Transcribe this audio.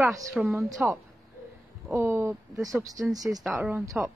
Grass from on top, or the substances that are on top.